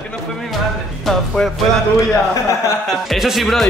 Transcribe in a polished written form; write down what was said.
Que no fue mi madre. Fue la tuya. Eso sí, bro,